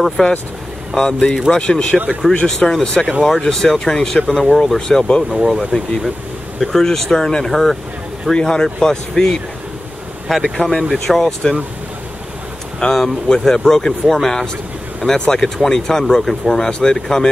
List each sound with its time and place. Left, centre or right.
0.2 s speech: centre
5.4 s speech: centre
10.2 s speech: centre
10.6 s speech: centre
12.9 s speech: centre